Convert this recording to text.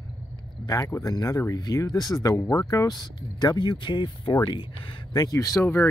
Back with another review. This is the Wurkkos WK40. Thank you so very